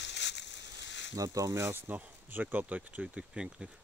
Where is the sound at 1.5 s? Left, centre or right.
Right.